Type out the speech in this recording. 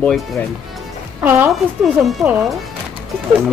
Boyfriend. Ah, pustusan pa. Ako.